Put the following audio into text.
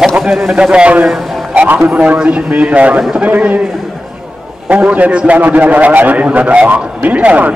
Top 10 mit dabei, 98 Meter im Training und jetzt landet er bei 108 Metern.